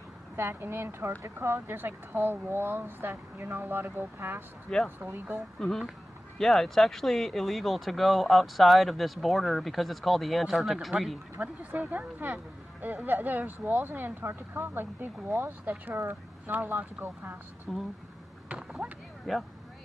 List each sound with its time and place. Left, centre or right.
0.4 s speech: right
4.7 s speech: centre
11.3 s speech: right
17.7 s speech: centre
18.5 s a sound: centre
19.3 s speech: centre